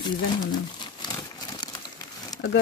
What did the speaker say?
Even होना। अगर।